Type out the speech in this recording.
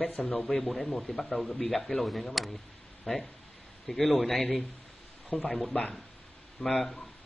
Professional V4S1 thì bắt đầu bị gặp cái lỗi này các bạn này. Đấy, thì cái lỗi này thì không phải một bạn mà.